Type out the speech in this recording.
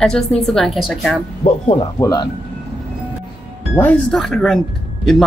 I just need to go and catch a cab. But hold on, hold on. Why is Dr. Grant in my